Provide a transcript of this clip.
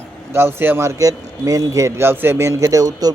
Gausia market main gate, Gausia main গেটের উত্তর।